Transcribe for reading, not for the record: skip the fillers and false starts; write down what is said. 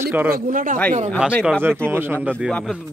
ভাস্কর্যের প্রমোশনটা দিয়ে।